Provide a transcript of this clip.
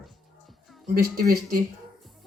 বৃষ্টি বৃষ্টি।